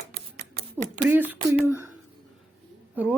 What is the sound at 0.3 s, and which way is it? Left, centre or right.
Rodents, right.